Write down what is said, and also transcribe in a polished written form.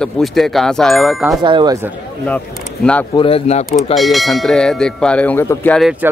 तो पूछते हैं कहाँ से आया हुआ है, कहाँ से आया हुआ है सर? नागपुर। नागपुर है, नागपुर का ये संतरे है, देख पा रहे होंगे। तो क्या रेट चल